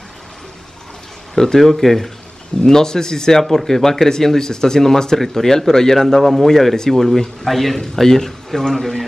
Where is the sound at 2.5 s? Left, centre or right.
Left; by 7.8 s centre.